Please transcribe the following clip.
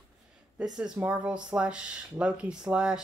This is Marvel slash Loki slash.